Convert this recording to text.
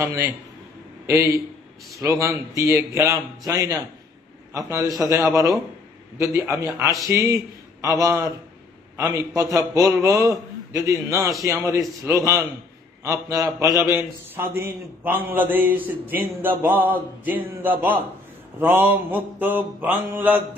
সামনে এই স্লোগান দিয়ে গেলাম। জানি না আপনাদের সাথে আবারও যদি আমি আসি আবার আমি কথা বলবো, যদি না আসি আমার এই স্লোগান আপনারা বাজাবেন, স্বাধীন বাংলাদেশ জিন্দাবাদ জিন্দাবাদ, মুক্ত বাংলাদেশ।